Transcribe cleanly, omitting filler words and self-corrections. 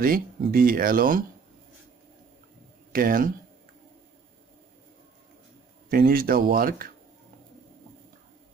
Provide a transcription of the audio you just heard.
B alone can finish the work.